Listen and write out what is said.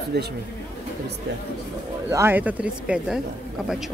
35 миң. 35. А, это 35, да? Кабачок.